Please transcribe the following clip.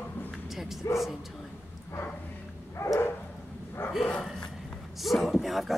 Text at the same time. So now I've got